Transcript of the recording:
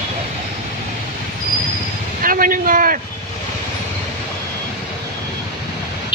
Apa nih, Mas?